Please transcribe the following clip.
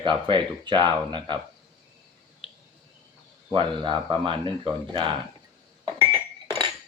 กาแฟทุกเช้านะครับ วันละประมาณ1ช้อนชา